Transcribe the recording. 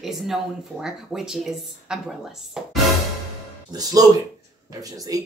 Is known for, which is umbrellas. The slogan, ever since the